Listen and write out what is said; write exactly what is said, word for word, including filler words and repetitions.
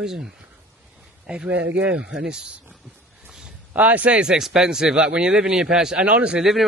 Poison everywhere I go, and it's, I say it's expensive, like when you're living in your parents, and honestly, living in